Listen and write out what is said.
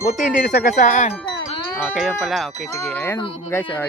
Buti hindi nasagasaan. Okay, yun pala. Okay, sige. Ayan guys, oh.